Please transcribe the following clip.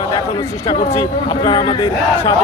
দেখানোর চেষ্টা করছি, আপনারা আমাদের সাথে।